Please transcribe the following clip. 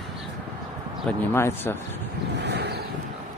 Поднимается.